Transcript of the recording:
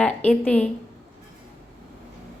येते.